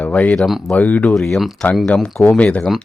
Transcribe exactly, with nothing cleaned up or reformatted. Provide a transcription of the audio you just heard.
வைரம், வைடூரியம், தங்கம், கோமேதகம்.